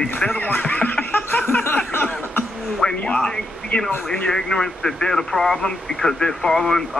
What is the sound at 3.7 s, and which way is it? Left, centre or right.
Speech, left.